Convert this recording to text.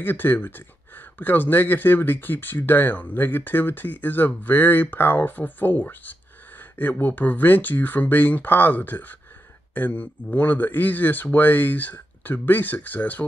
Negativity, because negativity keeps you down. Negativity is a very powerful force. It will prevent you from being positive. And one of the easiest ways to be successful